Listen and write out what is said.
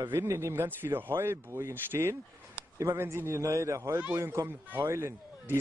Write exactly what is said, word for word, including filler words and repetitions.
Überwinden, indem ganz viele Heulbojen stehen. Immer wenn sie in die Nähe der Heulbojen kommen, heulen.